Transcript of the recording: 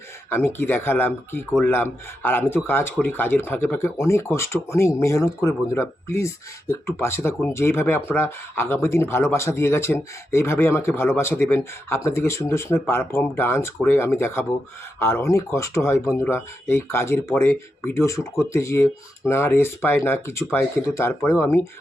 আমি কি দেখালাম, কি করলাম। আর আমি তো কাজ করি, কাজের ফাঁকে ফাঁকে অনেক কষ্ট, অনেক মেহনত করে। বন্ধুরা, প্লিজ একটু পাশে থাকুন। যেইভাবে আপনারা আগামী দিন ভালোবাসা দিয়ে গেছেন, এইভাবেই আমাকে ভালোবাসা দেবেন। আপনাদেরকে সুন্দর সুন্দর পারফর্ম ডান্স করে আমি দেখাবো। আর অনেক কষ্ট হয় বন্ধুরা, এই কাজের পরে ভিডিও শ্যুট করতে গিয়ে না রেস্ট পাই, না কিছু পাই, কিন্তু তারপরেও আমি।